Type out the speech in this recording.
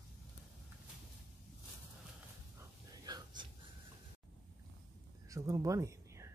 Oh, there he goes. There's a little bunny in here.